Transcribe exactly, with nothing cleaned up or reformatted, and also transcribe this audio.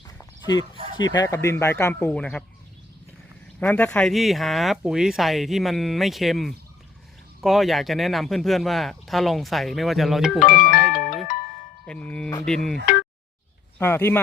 ขี้ขี้แพะกับดินใบก้ามปูนะครับ งั้นถ้าใครที่หาปุ๋ยใส่ที่มันไม่เค็ม ก็อยากจะแนะนำเพื่อนๆว่าถ้าลองใส่ไม่ว่าจะเราจะปลูกต้นไม้หรือ เป็นดิน อ่าที่มา